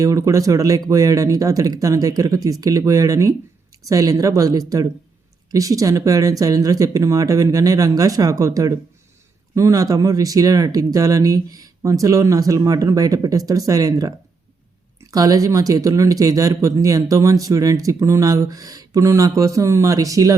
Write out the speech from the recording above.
దేవుడు కూడా చూడలేకపోయాడని, అతడికి తన దగ్గరకు తీసుకెళ్ళిపోయాడని శైలేంద్ర బదులిస్తాడు. రిషి చనిపోయాడని శైలేంద్ర చెప్పిన మాట వినగానే రంగా షాక్ అవుతాడు. నువ్వు నా తమ్ముడు రిషిలా నటించాలని మనసులో ఉన్న అసలు మాటను బయట పెట్టేస్తాడు శైలేంద్ర. కాలేజీ మా చేతుల నుండి చేజారిపోతుంది, ఎంతోమంది స్టూడెంట్స్, ఇప్పుడు నువ్వు నా కోసం మా రిషిలా.